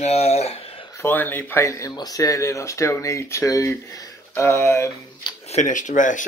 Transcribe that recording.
Finally painting my ceiling. I still need to finish the rest.